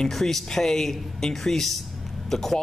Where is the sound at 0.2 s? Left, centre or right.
Centre.